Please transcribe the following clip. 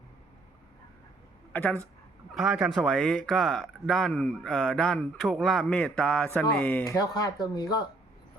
อาจารย์พระอาจารย์สวัยก็ด้านโชคลาภเมตตาเสน่ห์ แคล้วคลาดก็มีก็